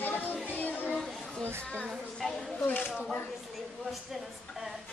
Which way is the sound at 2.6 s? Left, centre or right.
Left.